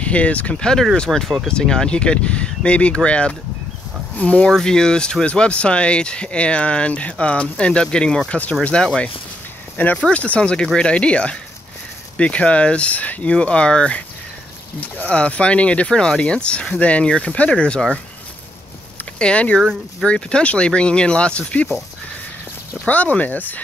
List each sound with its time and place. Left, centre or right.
0.0 s speech: left
4.5 s speech: centre
9.8 s speech: left
19.1 s speech: centre
19.6 s speech: centre
20.1 s speech: centre
22.8 s speech: left